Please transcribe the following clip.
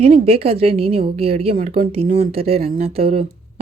ನಿನಗೆ ಬೇಕಾದರೆ ನೀನೇ ಹೋಗಿ ಅಡುಗೆ ಮಾಡ್ಕೊಂಡು ತಿನ್ನು ಅಂತಾರೆ ರಂಗನಾಥ್ ಅವರು.